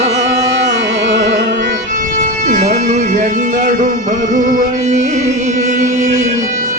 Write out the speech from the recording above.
నన్ను ఎన్నడు మరువని.